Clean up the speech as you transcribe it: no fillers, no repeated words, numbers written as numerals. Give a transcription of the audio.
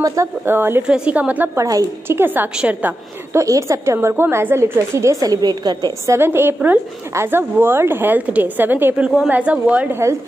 मतलब लिटरेसी का मतलब पढ़ाई, ठीक है, साक्षरता। तो 8 सितंबर को हम as a literacy day celebrate करते हैं। 7 April as a world health day, 7 April को हम as a world health